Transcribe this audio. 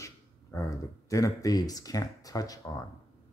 The Den of Thieves can't touch on.